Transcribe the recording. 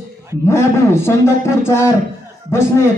Mabu Sandakpur 4 Basnet.